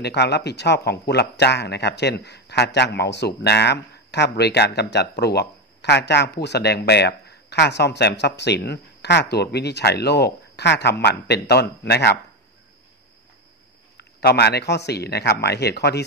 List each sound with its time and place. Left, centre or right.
0.0 s speech: left
13.9 s speech: left